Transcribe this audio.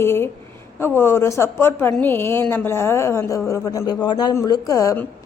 ஒரு சப்போர்ட் பண்ணி நம்மளை அந்த ஒரு நம்ம வாழ்நாள் முழுக்க.